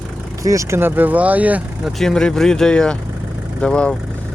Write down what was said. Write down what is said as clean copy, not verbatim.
Трішки набиває на тім ребрі, де я давав.